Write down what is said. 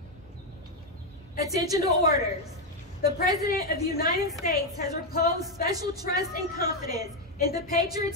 Attention to orders. The President of the United States has reposed special trust and confidence in the Patriots.